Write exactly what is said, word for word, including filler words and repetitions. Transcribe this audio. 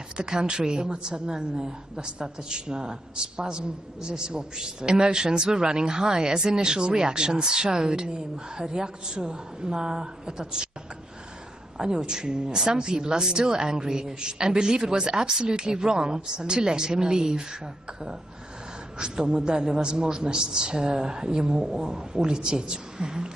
The country. Эмоциональный достаточно спазм здесь в обществе. Emotions were running high, as initial reactions showed. Имеем реакцию на этот шаг. Они очень Some people are still angry and believe it was absolutely wrong to let him leave. Шаг, что мы дали возможность ему улететь.